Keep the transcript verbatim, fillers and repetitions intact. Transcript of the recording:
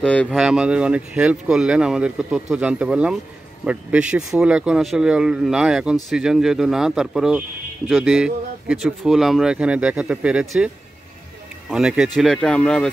তো এই ভাই আমাদের অনেক হেল্প করলেন, আমাদেরকে তথ্য জানতে পারলাম। বাট বেশি ফুল এখন আসলে না, এখন সিজন যেহেতু না, তারপরেও যদি কিছু ফুল আমরা এখানে দেখাতে পেরেছি। অনেকে ছিল, এটা আমরা।